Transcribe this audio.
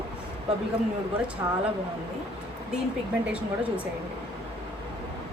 Bubble gum nude కూడా చాలా బాగుంది. దీని పిగ్మెంటేషన్ కూడా చూసేయండి.